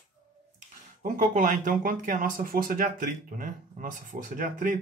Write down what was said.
Vamos calcular então quanto que é a nossa força de atrito, né? A nossa força de atrito.